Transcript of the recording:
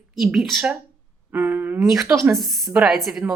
І більше. Ніхто ж не збирається.